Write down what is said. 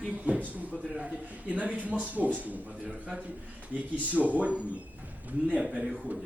І в Київському патріархаті, і навіть в Московському патріархаті, які сьогодні не переходять.